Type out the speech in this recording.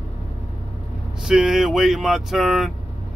Sitting here waiting my turn.